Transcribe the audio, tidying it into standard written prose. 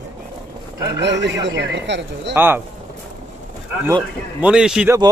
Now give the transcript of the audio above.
Eshikda bor, bir qara joyda. Ha. Buni eshikda bor.